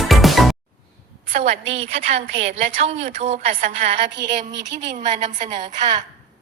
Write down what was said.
สวัสดีค่ะทางเพจและช่อง YouTube อสังหา RPM มีที่ดินมานำเสนอค่ะ